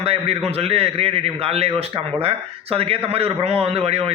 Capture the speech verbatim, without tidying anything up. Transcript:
வந்தால் எப்படி இருக்கும்னு சொல்லிட்டு கிரியேட்டிவ் டீம் காலையிலே யோசிச்சிட்டான் போல. ஸோ அதுக்கேற்ற மாதிரி ஒரு ப்ரொமோ வந்து வடிவமைத்து.